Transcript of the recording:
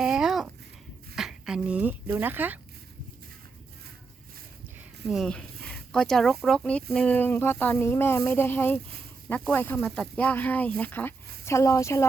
ว อันนี้ดูนะคะ นี่ ก็จะรกๆนิดนึง เพราะตอนนี้แม่ไม่ได้ให้ นักกล้วยเข้ามาตัดหญ้าให้นะคะชะลอชะลอ